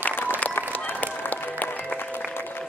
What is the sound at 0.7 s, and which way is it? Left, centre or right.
Music, left.